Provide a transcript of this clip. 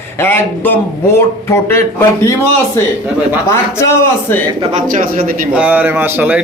একদম বোট ঠোঁটে ডিমও আছে, হ্যাঁ ভাই, বাচ্চাও আছে। একটা বাচ্চা আছে, সাথে ডিম। আরে মাশাআল্লাহ।